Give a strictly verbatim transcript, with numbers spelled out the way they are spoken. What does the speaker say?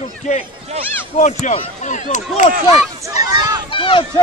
Good kick. Go on, Joe. Well done. Go on, Ted. Go on, Ted.